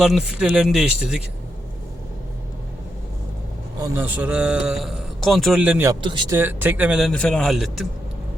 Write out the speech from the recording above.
Filtrelerini değiştirdik. Ondan sonra kontrollerini yaptık. İşte teklemelerini falan hallettim.